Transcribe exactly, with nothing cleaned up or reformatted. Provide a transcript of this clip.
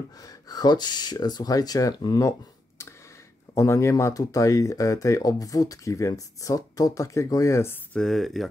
Choć, słuchajcie, no ona nie ma tutaj tej obwódki, więc co to takiego jest? Jak